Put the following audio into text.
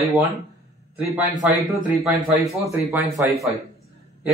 3.52, 3.54, 3.55.